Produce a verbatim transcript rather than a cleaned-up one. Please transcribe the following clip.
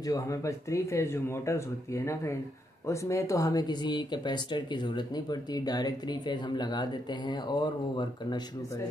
जो हमारे पास three phase जो मोटर्स होती है ना फ्रेंड, उसमें तो हमें किसी कैपेसिटर की ज़रूरत नहीं पड़ती, direct three phase हम लगा देते हैं और वो वर्क करना शुरू कर।